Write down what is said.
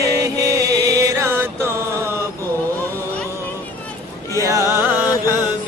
হেরা তব ইয়া।